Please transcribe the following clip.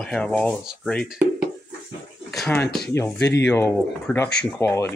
Have all this great content, you know, video production quality.